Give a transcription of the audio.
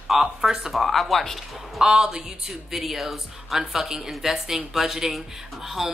First of all, I've watched all the YouTube videos on fucking investing, budgeting, home.